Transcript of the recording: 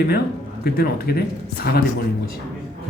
되면 그때는 어떻게 돼? 4가 돼버리는 거지.